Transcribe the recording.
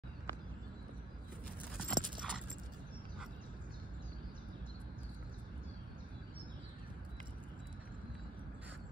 (no speech)